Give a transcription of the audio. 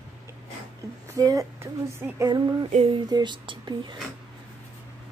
That was the animal. Oh, there's Tippy.